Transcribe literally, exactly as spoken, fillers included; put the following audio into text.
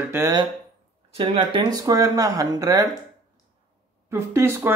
சரிங்களா? Ten ஸ்கொயர்னா hundred, fifty square.